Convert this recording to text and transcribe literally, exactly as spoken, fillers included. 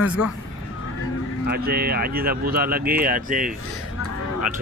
इसको? आज आज ता पूजा लगी, आज।